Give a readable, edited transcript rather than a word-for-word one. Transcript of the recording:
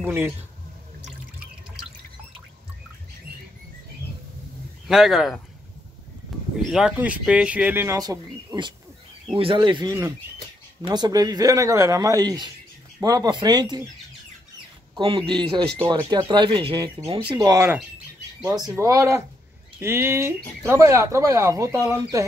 Bonito. Né, galera? Já que os peixes, ele não os alevinos não sobreviveram, né, galera? Mas bola pra frente. Como diz a história, que atrás vem gente. Vamos embora. Bora embora. E trabalhar, trabalhar. Voltar lá no terreno.